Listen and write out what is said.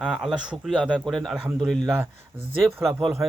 আল্লাহ শুকরিয়া আদায় করেন, আলহামদুলিল্লাহ। যে ফলাফল হয়।